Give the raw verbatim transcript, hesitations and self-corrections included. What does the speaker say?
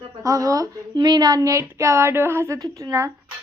अगं, मी ना अन्या इतक्या वाढ हसत होती ना.